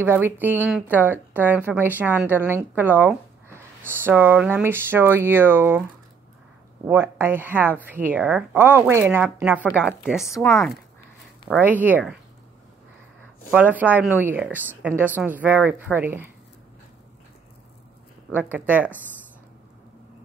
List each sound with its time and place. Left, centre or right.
0.0 s speech: centre
10.3 s speech: centre
11.4 s speech: centre
13.5 s a woman's voice: centre
18.3 s speech: centre